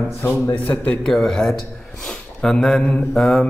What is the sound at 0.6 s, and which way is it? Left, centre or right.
Speech, centre.